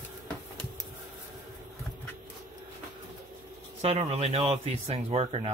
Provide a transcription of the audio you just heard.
So I don't really know if these things work or not.